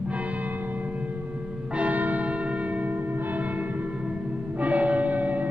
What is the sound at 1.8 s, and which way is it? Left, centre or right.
Church bell, right.